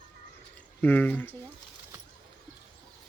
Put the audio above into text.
మంచిగా.